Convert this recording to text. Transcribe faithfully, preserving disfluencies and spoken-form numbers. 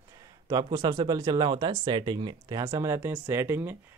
तो आपको सबसे पहले चलना होता है सेटिंग में। तो यहाँ से हम जाते हैं सेटिंग में।